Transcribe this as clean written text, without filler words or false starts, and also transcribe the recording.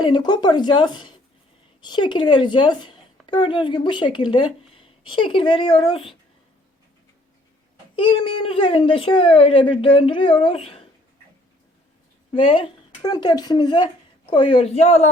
Elini koparacağız. Şekil vereceğiz. Gördüğünüz gibi bu şekilde şekil veriyoruz. İrmiğin üzerinde şöyle bir döndürüyoruz. Ve fırın tepsimize koyuyoruz. Yağla.